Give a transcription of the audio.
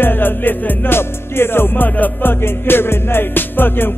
Better listen up, get a motherfucking hearing aid. Fucking.